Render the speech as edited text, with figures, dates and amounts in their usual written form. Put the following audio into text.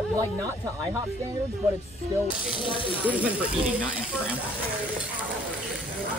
Like, not to IHOP standards, but it's still. Food is meant for eating, not Instagram.